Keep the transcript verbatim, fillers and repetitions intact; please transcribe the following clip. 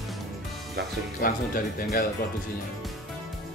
Langsung. Langsung dari bengkel produksinya.